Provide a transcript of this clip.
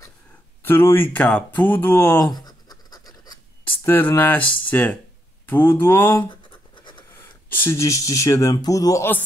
Trójka pudło. 14 pudło. 37 pudło.